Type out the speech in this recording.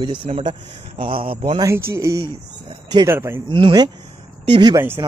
ଯେ ସିନେମାଟା ବନା ହେଇଛି ଏଇ ଥିଏଟର ପାଇଁ ନୁହେଁ, ଟିଭି ପାଇଁ।